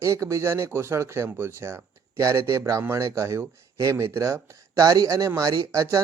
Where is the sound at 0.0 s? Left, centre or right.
Right.